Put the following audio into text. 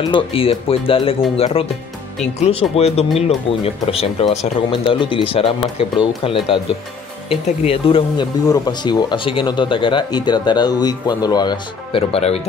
Y después darle con un garrote. Incluso puedes dormir los puños, pero siempre va a ser recomendable utilizar armas que produzcan letargo. Esta criatura es un herbívoro pasivo, así que no te atacará y tratará de huir cuando lo hagas. Pero para evitar